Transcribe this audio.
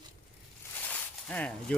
อยู่